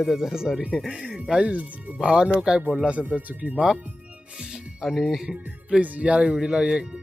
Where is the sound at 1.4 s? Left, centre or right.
Right.